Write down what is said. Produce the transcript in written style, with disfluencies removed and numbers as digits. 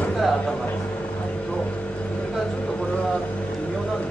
それから頭ですね。と、それからちょっとこれは微妙なん